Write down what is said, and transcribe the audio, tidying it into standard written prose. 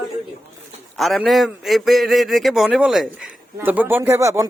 আর এমনি রেখে বনে বলে তো বন খাইবা, বন।